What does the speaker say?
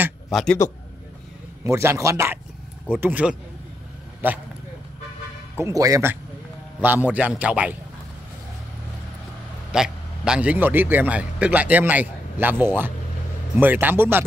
Và tiếp tục một dàn khoan đại của Trung Sơn. Đây, cũng của em này. Và một dàn chào bảy. Đây, đang dính vào đít của em này. Tức là em này là vỏ 18434.